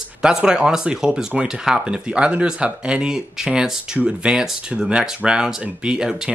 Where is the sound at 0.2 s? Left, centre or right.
Centre.